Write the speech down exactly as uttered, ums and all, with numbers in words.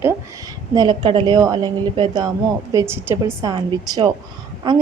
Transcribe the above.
നിലക്കടലയോ അല്ലെങ്കിൽ ബദാമോ വെജിറ്റബിൾ സാൻഡ്വിച്ചോ. അങ്ങനെ.